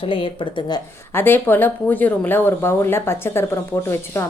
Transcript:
ஏற்படுத்துங்க. அதே போல் பூஜை ரூமில் ஒரு பவுலில் பச்சை கற்பூரம் போட்டு வச்சுட்டோம்.